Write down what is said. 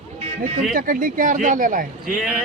नाही, तुमच्याकडली अर्ज आलेला आहे. जे.